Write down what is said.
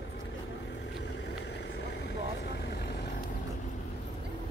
Будь ласка.